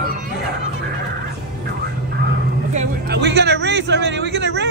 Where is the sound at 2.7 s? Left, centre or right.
Right.